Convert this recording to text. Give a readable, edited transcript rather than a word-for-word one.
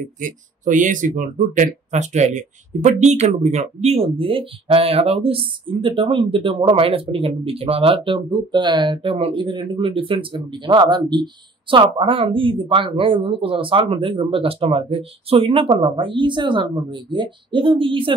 இருக்குது. So A equal to 10 first value. இப்போ D கண்டுபிடிக்கணும். டி வந்து அதாவது இந்த டேர்மும் இந்த டேர்மோட மைனஸ் பண்ணி கண்டுபிடிக்கணும். அதாவது term 2 term 1 இது ரெண்டுக்குள்ள டிஃப்ரென்ஸ் கண்டுபிடிக்கணும். அதான் டி. ஸோ ஆனால் வந்து இது பார்க்குறதுங்க, இது வந்து கொஞ்சம் சால்வ் பண்ணுறதுக்கு ரொம்ப கஷ்டமாக இருக்குது. ஸோ என்ன பண்ணலாம்னா ஈஸியாக சால்வ் பண்ணுறதுக்கு எது வந்து ஈஸியாக